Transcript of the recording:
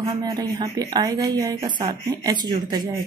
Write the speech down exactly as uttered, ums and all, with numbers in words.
हमारा यहाँ पे आएगा ही आएगा, साथ में एच जुड़ता जाएगा।